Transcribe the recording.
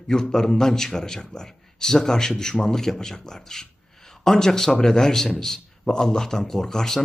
Yurtlarından çıkaracaklar. Size karşı düşmanlık yapacaklardır. Ancak sabrederseniz ve Allah'tan korkarsanız